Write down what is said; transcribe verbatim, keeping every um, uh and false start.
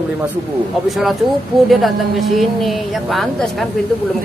Lima subuh. Habis sholat subuh dia datang ke sini. Ya pantas kan pintu belum.